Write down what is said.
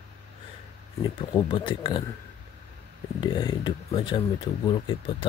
Ini pokok petikan. Dia hidup macam itu goalkeeper.